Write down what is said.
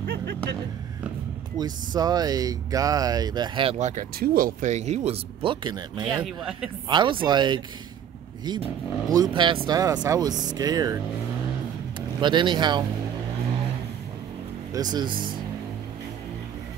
We saw a guy that had like a two-wheel thing. He was booking it, man. Yeah, he was. I was like, he blew past us. I was scared. But anyhow, this is